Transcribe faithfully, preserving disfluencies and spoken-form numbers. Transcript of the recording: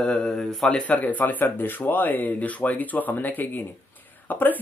Fallait faire fallait faire des choix et les choix يجي خمنا كاينين. Après.